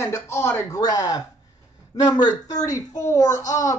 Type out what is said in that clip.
And autograph number 34 of